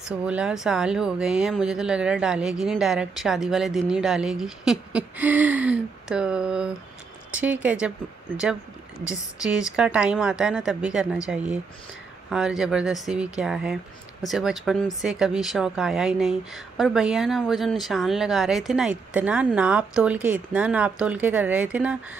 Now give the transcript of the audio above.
16 साल हो गए हैं, मुझे तो लग रहा है डालेगी नहीं, डायरेक्ट शादी वाले दिन ही डालेगी। तो ठीक है, जब जब जिस चीज़ का टाइम आता है ना तब भी करना चाहिए, और ज़बरदस्ती भी क्या है। उसे बचपन से कभी शौक़ आया ही नहीं। और भैया ना वो जो निशान लगा रहे थे ना, इतना नाप तोल के, इतना नाप तोल के कर रहे थे ना।